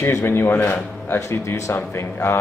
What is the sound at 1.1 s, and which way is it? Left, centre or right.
A man's voice, left.